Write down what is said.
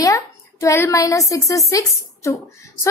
12 minus 6 is 6, 2. So